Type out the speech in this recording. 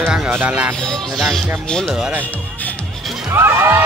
Đang ở Đà Lạt, đang xem múa lửa đây.